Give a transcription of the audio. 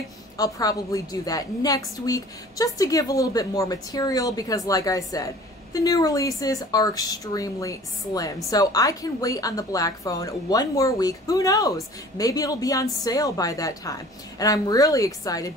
I'll probably do that next week just to give a little bit more material because, like I said, the new releases are extremely slim. So I can wait on the Black Phone one more week. Who knows? Maybe it'll be on sale by that time. And I'm really excited.